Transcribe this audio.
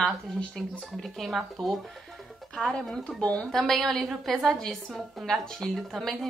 A gente tem que descobrir quem matou. Cara, é muito bom. Também é um livro pesadíssimo, com gatilho. Também tem